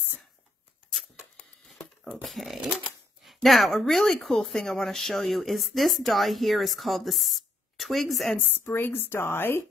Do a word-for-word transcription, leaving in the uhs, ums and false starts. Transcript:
Okay. Now, a really cool thing I want to show you is this die here is called the Twigs and Sprigs die.